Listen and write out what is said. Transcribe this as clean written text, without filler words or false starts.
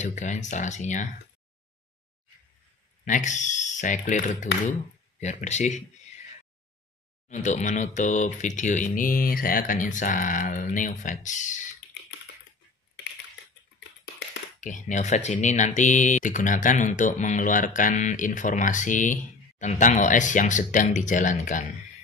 Juga instalasinya. Next, saya clear dulu biar bersih. Untuk menutup video ini saya akan install NeoFetch. Oke, NeoFetch ini nanti digunakan untuk mengeluarkan informasi tentang OS yang sedang dijalankan.